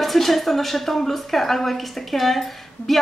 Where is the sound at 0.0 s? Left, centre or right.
Centre.